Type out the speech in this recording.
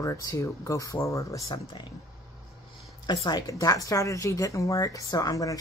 Order to go forward with something. It's like that strategy didn't work, so I'm going to